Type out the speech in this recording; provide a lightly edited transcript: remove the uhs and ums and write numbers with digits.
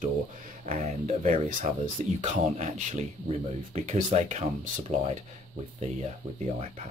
Store and various others that you can't actually remove because they come supplied with the iPad.